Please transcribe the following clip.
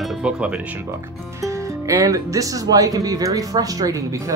Another book club edition book. And this is why it can be very frustrating, because